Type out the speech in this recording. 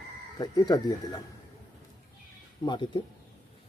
তাই এটা দিয়ে দিলাম মাটিতে।